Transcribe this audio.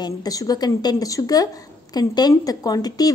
The sugar content, the quantity.